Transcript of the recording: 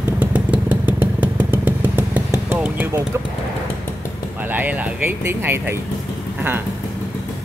Bô như bô cúp mà lại là gáy tiếng hay thì.